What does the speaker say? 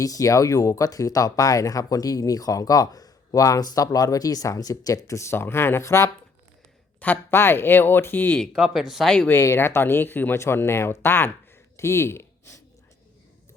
เขียวอยู่ก็ถือต่อไปนะครับ คนที่มีของก็วาง stop loss ไว้ที่ 37.25 นะครับ ถัดไป AOT ก็เป็น sideway นะ ตอนนี้คือมาชนแนวต้านที่